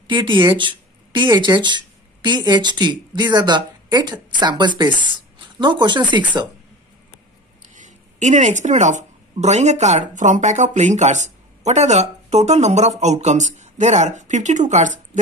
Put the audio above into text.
TTH, THH, THT. These are the 8 sample space. Now question 6. In an experiment of drawing a card from pack of playing cards, what are the total number of outcomes? There are 52 cards.